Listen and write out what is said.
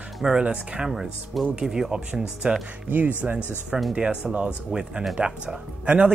Mirrorless cameras will give you options to use lenses from DSLRs with an adapter. Another